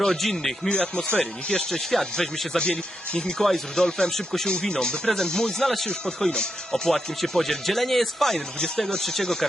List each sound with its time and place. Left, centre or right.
0.0 s speech: centre
0.7 s speech: left
1.7 s speech: centre
2.6 s speech: left; by 8.4 s centre
8.5 s speech: left
8.9 s speech: centre